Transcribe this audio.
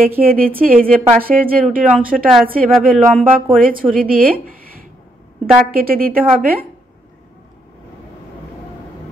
দেখিয়ে দিচ্ছি। এই যে পাশের যে রুটির অংশটা আছে, এভাবে লম্বা করে ছুরি দিয়ে দাগ কেটে দিতে হবে।